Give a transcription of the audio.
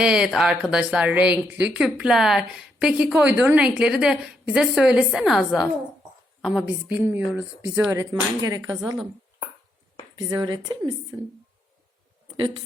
Evet arkadaşlar, renkli küpler. Peki koyduğun renkleri de bize söylesene Hazal. Yok. Ama biz bilmiyoruz. Bize öğretmen gerek Hazal'ım. Bize öğretir misin? Lütfen.